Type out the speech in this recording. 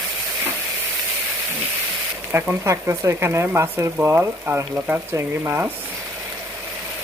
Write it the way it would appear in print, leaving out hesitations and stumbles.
এখন থাকতেছে এখানে মাছের বল আর হলো চিংড়ি মাছ।